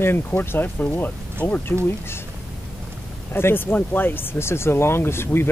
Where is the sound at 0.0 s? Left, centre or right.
Left.